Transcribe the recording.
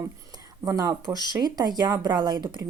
Вона пошита, я брала її до.